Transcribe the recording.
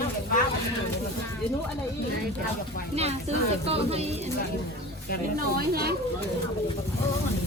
น่ะซื้อไส้กรอกให้อัน เล็กน้อยนะ